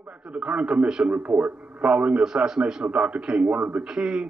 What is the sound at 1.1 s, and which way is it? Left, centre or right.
Speech, right.